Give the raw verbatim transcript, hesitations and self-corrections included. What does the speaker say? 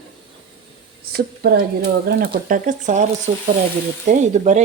ಸೂಪರಾಗಿರೋ ಒಗ್ಗರಣೆ ಕೊಟ್ಟಾಗ ಸಾರು ಸೂಪರಾಗಿರುತ್ತೆ. ಇದು ಬರೀ.